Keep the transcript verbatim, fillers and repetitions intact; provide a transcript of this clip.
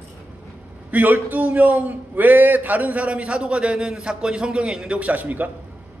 그 열두 명 외에 다른 사람이 사도가 되는 사건이 성경에 있는데 혹시 아십니까?